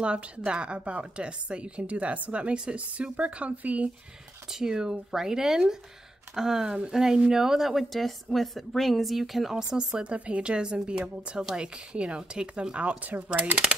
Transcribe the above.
Loved that about Dysk, that you can do that. So that makes it super comfy to write in. And I know that with rings, you can also slit the pages and be able to, like, you know, take them out to write.